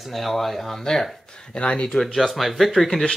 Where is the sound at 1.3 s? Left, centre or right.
Left.